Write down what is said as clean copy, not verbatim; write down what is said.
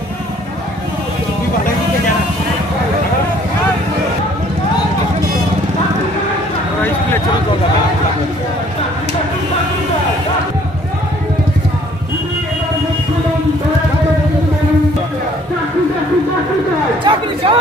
চাকরি।